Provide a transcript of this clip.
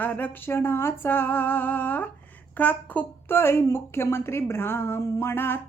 आरक्षणाचा का खुपतोय मुख्यमंत्री ब्राह्मणात?